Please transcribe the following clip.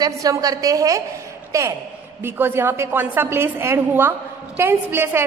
Steps jump करते हैं? 10, because यहाँ पे कौन सा प्लेस ऐड हुआ? Tens place add.